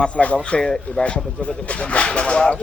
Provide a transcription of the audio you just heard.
মাছ লাগে অবশ্যই এই ভাইয়ের সাথে যোগাযোগ করবেন।